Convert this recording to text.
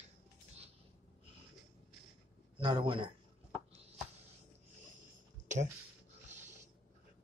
Not a winner. Okay.